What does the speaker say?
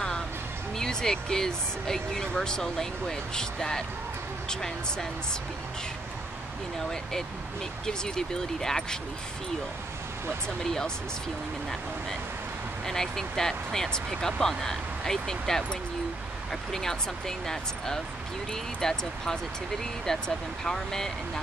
Music is a universal language that transcends speech. You know, it gives you the ability to actually feel what somebody else is feeling in that moment. And I think that plants pick up on that. I think that when you are putting out something that's of beauty, that's of positivity, that's of empowerment, and